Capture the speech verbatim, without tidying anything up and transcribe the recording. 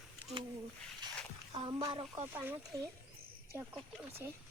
આ અમારો કપા નથી, જે કોકનો છે.